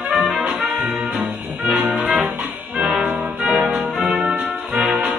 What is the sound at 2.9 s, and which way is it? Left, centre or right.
Music, centre.